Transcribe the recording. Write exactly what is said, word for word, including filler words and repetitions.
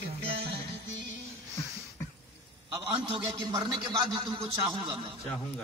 अब अंत हो गया कि मरने के बाद भी तुमको चाहूंगा मैं। चाहूंगा।